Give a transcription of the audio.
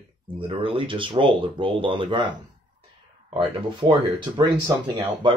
Literally just rolled. It rolled on the ground. All right, number 4 here, to bring something out by